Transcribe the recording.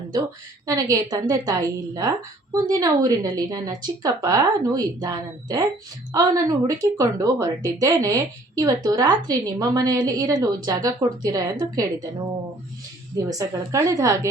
ನನಗೆ ತಂದೆ ತಾಯಿ ಇಲ್ಲ. ಮುಂದಿನ ಊರಿನಲ್ಲಿ ನನ್ನ ಚಿಕ್ಕಪ್ಪನೂ ಇದ್ದಾನಂತೆ. ಅವನನ್ನು ಹುಡುಕಿಕೊಂಡು ಹೊರಟಿದ್ದೇನೆ. ಇವತ್ತು ರಾತ್ರಿ ನಿಮ್ಮ ಮನೆಯಲ್ಲಿ ಇರಲು ಜಾಗ ಕೊಡ್ತೀರಾ ಎಂದು ಕೇಳಿದನು. ದಿವಸಗಳು ಕಳೆದ ಹಾಗೆ.